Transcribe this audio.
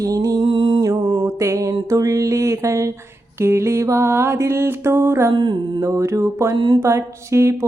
കിനിഞ്ഞു തേൻതുള്ളികൾ കിളിവാതിൽ തുറന്നൊരു പൊൻപക്ഷി.